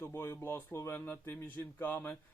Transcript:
Тобою, благословенна ти між жінками.